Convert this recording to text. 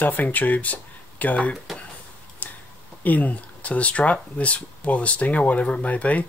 Duffing tubes go in to the strut, this or the stinger, whatever it may be.